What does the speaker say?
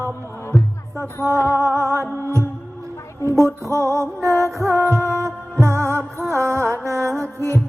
สถาน บุตรของนาคา นามข้านาคิน